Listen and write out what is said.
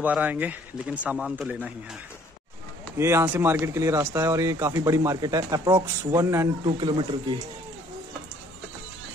दोबारा आएंगे, लेकिन सामान तो लेना ही है। ये यहाँ से मार्केट के लिए रास्ता है और ये काफ़ी बड़ी मार्केट है, approx 1 and 2 kilometre की।